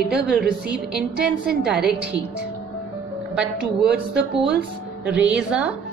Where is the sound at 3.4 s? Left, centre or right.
Centre.